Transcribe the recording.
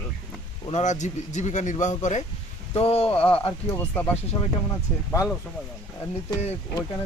ওনারা জীবিকা নির্বাহ করে। তো আর কি অবস্থা, বাসায় সবাই কেমন আছে? ভালো, সবাই ভালো। এমনিতে ওইখানে।